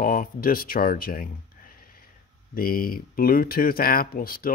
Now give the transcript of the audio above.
Off discharging. The Bluetooth app will still